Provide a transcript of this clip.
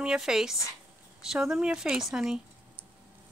Your face. Show them your face, honey.